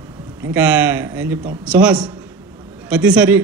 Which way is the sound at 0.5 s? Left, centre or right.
Centre.